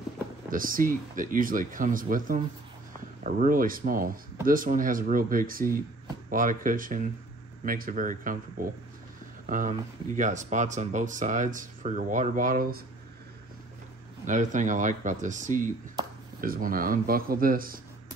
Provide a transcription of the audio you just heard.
The seat that usually comes with them are really small. This one has a real big seat, a lot of cushion, makes it very comfortable. You got spots on both sides for your water bottles. Another thing I like about this seat is when I unbuckle this,